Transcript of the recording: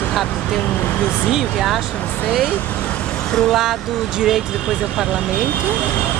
Rápido, tem um riozinho, riacho, não sei. Pro lado direito depois é o parlamento.